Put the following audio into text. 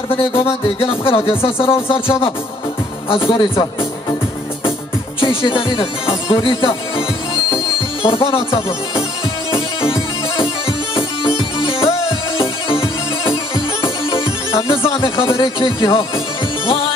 Binê govendê gelem xêr hatiye ser sera û ser çava. Ez gorî te. Çi işê te nînin ez gorî te. Qurbana te bim. Em nizanim xeberê kêkî ha.